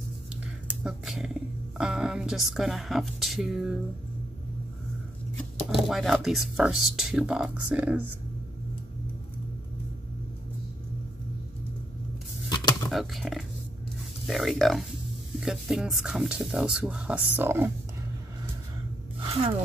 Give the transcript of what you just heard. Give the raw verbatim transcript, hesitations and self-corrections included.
Okay, I'm just gonna have to I'll white out these first two boxes. Okay, there we go. Good things come to those who hustle. All